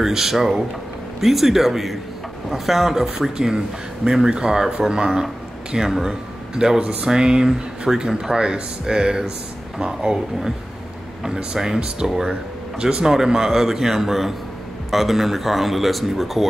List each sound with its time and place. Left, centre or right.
0.0 s speech: centre
6.8 s speech: right; by 16.4 s centre